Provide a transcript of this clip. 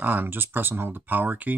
On, just press and hold the power key.